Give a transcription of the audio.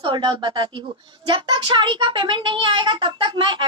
Sold out बताती हूँ। जब तक साड़ी का पेमेंट नहीं आएगा तब तक मैं।